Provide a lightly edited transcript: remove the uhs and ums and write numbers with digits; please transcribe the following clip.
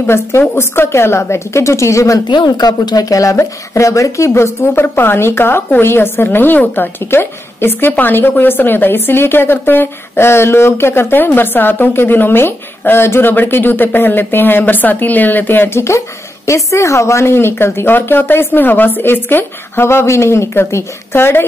वस्तुओं उसका क्या लाभ है, ठीक है, जो चीजें बनती हैं उनका पूछा है क्या लाभ है। रबड़ की वस्तुओं पर पानी का कोई असर नहीं होता, ठीक है, इसके पानी का कोई असर नहीं होता। इसीलिए क्या करते हैं लोग, क्या करते हैं बरसातों के दिनों में जो रबड़ के जूते पहन लेते हैं, बरसाती ले लेते हैं, ठीक है, इससे हवा नहीं निकलती। और क्या होता है इसमें हवा से, इसके हवा भी नहीं निकलती। थर्ड है।